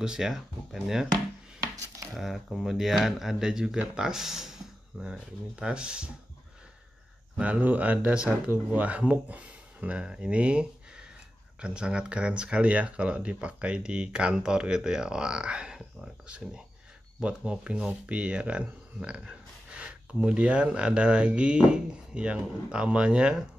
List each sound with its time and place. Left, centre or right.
0.0 s speech: centre
2.1 s speech: centre
7.3 s speech: centre